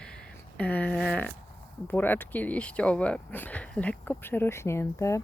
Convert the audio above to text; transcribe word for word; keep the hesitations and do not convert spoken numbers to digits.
Eee, buraczki liściowe, lekko przerośnięte.